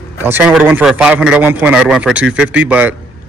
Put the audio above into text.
I was trying to order one for a 500 at one point. I ordered one for a 250, but